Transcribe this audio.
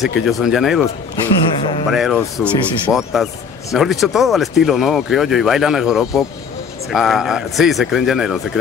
Que ellos son llaneros, con sus sombreros, sus botas, mejor dicho, todo al estilo, ¿no? Criollo, y bailan el joropo. Sí, se creen llaneros.